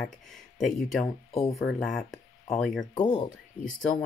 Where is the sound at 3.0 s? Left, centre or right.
Centre.